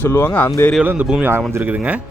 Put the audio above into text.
சொல்லுவாங்க. அந்த ஏரியாவில் இந்த பூமி அமைஞ்சிருக்குதுங்க.